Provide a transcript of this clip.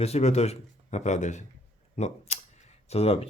Wysypię to już naprawdę, no, co zrobić.